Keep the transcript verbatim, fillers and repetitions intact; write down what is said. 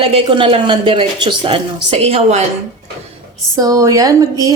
Lagay ko na lang ng diretso sa ano, sa ihawan. So, yan, mag-ihaw.